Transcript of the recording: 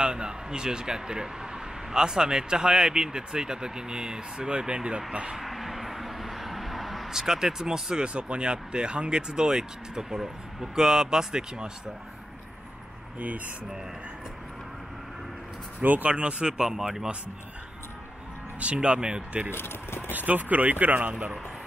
ウナ24時間やってる。朝めっちゃ早い便で着いた時にすごい便利だった。地下鉄もすぐそこにあって、半月堂駅ってところ。僕はバスで来ました。いいっすね。ローカルのスーパーもありますね。辛ラーメン売ってる。一袋いくらなんだろう。